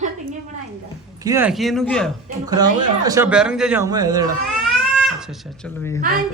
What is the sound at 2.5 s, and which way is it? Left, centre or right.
A man's voice, centre.